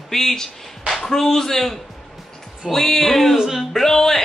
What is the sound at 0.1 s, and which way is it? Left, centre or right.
A man's voice, centre.